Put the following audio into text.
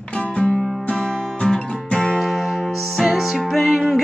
Since you've been